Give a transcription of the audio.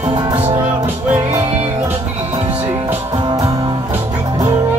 Start away uneasy. You pour.